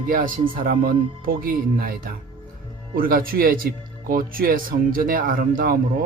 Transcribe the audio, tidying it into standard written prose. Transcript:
하신 사람은 복이 있나이다. 우리가 주의 집 곧 주의 성전의 아름다움으로.